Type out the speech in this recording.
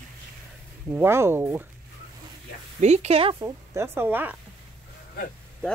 Whoa. Yeah. Be careful. That's a lot.